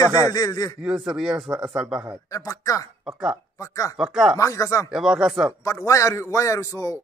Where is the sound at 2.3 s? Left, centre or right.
Left.